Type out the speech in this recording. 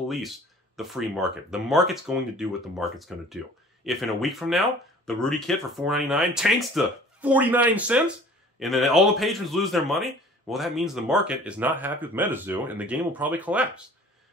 Police the free market. The market's going to do what the market's going to do. If in a week from now, the Rudy kit for $4.99 tanks to 49 cents, and then all the patrons lose their money, well, that means the market is not happy with MetaZoo, and the game will probably collapse.